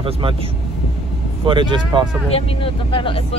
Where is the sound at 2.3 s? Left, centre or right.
Centre.